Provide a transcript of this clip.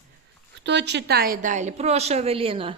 Хто читає далі? Прошу, Евеліна.